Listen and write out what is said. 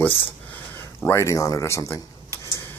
With writing on it or something.